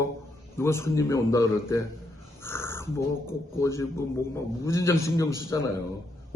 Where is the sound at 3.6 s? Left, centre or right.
Centre.